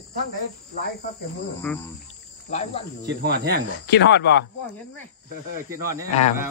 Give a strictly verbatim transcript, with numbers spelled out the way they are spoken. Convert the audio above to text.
ทั้งไหนหลายครับแต่มือหลายวันอยู่ คิดฮอดแห้งบ่ คิดฮอดบ่ บ่เห็นไหม คิดฮอดแห้ง อ่า